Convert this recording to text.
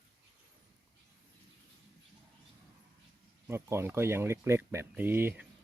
เมื่อก่อนก็ยังเล็กๆแบบนี้